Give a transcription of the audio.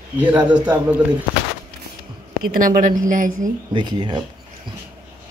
ये रहा दोस्तों, आप लोग को कितना बड़ा ढीला है इसे देखिए आप।